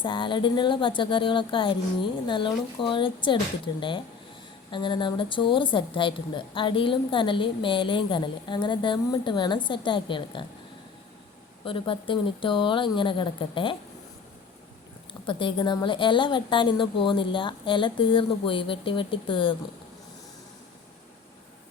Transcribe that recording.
സാലഡിനുള്ള പച്ചക്കറികളൊക്കെ അരിഞ്ഞ് നല്ലോണം കുഴച്ചെടുത്തിട്ടുണ്ടേ. അങ്ങനെ നമ്മുടെ ചോറ് സെറ്റായിട്ടുണ്ട്. അടിയിലും കനൽ മേലെയും കനൽ. അങ്ങനെ ദമ്മിട്ട് വേണം സെറ്റാക്കിയെടുക്കാൻ. ഒരു 10 മിനിറ്റോളം ഇങ്ങനെ കിടക്കട്ടെ. അപ്പോഴത്തേക്ക് നമ്മൾ ഇല വെട്ടാൻ ഇന്ന് പോകുന്നില്ല. ഇല തീർന്നു പോയി, വെട്ടി വെട്ടി തീർന്നു.